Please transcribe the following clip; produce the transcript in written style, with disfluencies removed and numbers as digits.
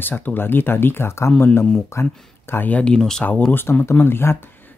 Satu lagi tadi kakak menemukan kayak dinosaurus teman-teman, lihat.